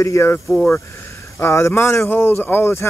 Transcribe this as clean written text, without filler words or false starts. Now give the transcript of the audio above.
Video for the monohulls all the time.